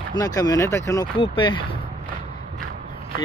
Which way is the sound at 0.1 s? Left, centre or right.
Centre.